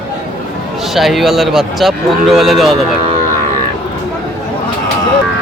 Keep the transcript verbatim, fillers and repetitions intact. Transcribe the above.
শাহিওয়ালের বাচ্চা পনেরো হলে দেওয়া যাবে।